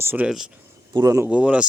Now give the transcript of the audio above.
বছরের পুরানো গোবর আছে।